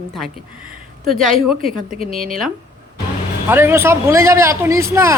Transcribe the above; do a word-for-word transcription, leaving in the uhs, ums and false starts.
থাকে। তো যাই হোক, এখান থেকে নিয়ে নিলাম। আরে এগুলো সব গলে যাবে, এত নিস না।